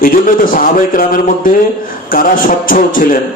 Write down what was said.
এই জন্যই তো সাহাবায়ে কেরামের মধ্যে কারা সচ্ছল ছিলেন?